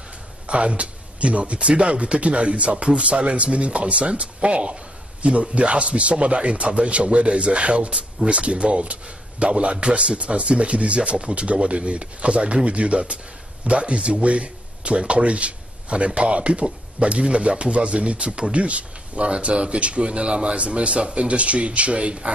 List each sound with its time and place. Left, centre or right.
0.5 s speech: right